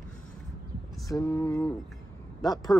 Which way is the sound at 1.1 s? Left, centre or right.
Centre.